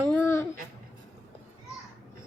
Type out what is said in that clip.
Nga.